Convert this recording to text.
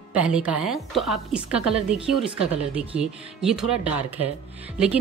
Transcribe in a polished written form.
पहले का है। तो आप इसका कलर देखिए और इसका कलर देखिए, ये थोड़ा डार्क है, लेकिन।